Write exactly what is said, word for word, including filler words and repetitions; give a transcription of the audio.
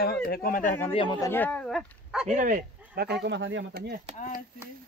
Se comen de esa sandía montañés. Mire, ve, va que se come sandía montañés. Ah, sí.